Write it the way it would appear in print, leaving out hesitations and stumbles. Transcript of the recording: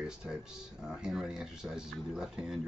Various types, handwriting exercises with your left hand, your